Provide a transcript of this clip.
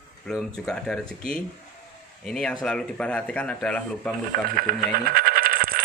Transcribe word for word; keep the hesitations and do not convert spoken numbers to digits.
Belum juga ada rezeki. Ini yang selalu diperhatikan adalah lubang-lubang hidungnya ini.